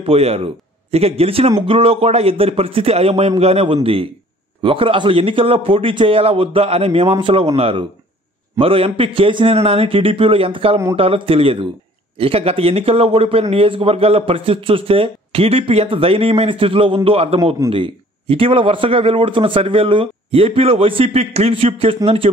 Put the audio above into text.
పోయారు. ఇక గెలిచిన ముగ్గురులో కూడా ఇద్దరి పరిస్థితి అయోమయంగానే ఉంది. ఒకరు అసలు ఎన్నికల్లో పోటీ చేయాలా వద్దా అనే మీమాంసలో ఉన్నారు. మరో ఎంపీ కేశినేని నాని టీడీపీలో ఎంతకాలం ఉంటారో తెలియదు. ఇక గత ఎన్నికల్లో ఓడిపోయిన నియోజకవర్గాల్లో పరిస్థితి చూస్తే టీడీపీ ఎంత దయనీయమైన స్థితిలో ఉందో అర్థమవుతుంది. ఇటీవల వరుసగా వెలువడుతున్న సర్వేలు ఏపీలో YCP clean sweep చేస్తుందని.